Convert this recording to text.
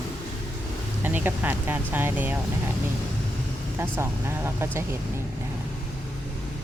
อันนี้ก็ผ่านการใช้แล้วนะคะนี่ ถ้าส่องนะเราก็จะเห็นนี่นะคะ